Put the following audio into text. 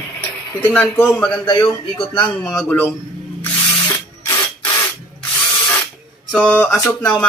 Titingnan kung maganda yung ikot ng mga gulong. So, as of now, mga